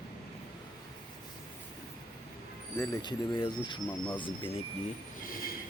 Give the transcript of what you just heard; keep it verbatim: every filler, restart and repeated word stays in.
Bir de lekeli beyaz uçurmam lazım, benekliği.